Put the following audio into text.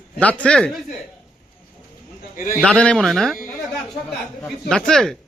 দাঁতছে? দাঁতে নাই মনে হয় না? দাঁতছে?